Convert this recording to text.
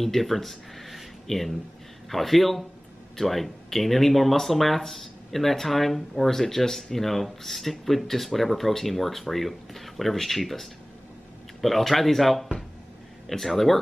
Difference in how I feel? Do I gain any more muscle mass in that time? Or is it just, you know, stick with just whatever protein works for you, whatever's cheapest. But I'll try these out and see how they work.